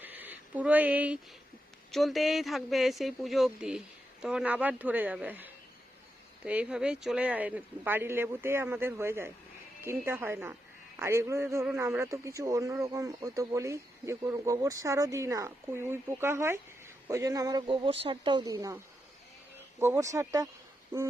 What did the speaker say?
পুরো এই চলতেই থাকবে সেই পুজো অবধি, তখন আবার ধরে যাবে। তো এইভাবেই চলে যায়, বাড়ির লেবুতেই আমাদের হয়ে যায়, কিনতে হয় না। আর এগুলোতে ধরুন আমরা তো কিছু অন্যরকম তো বলি যে কোনো গোবর সারও দিই না, উই পোকা হয়, ওই জন্য আমরা গোবর সারটাও দিই না। গোবর সারটা।